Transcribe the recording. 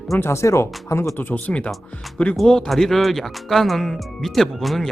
이런 자세로 하는 것도 좋습니다. 그리고 다리를 약간은 밑에 부분은